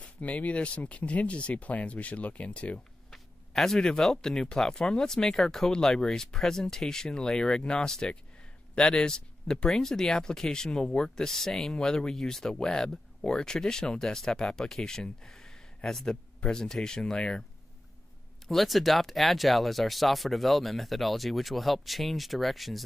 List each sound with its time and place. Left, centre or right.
0.0 s speech: left
3.1 s a sound: centre
4.0 s speech: centre
18.5 s speech: centre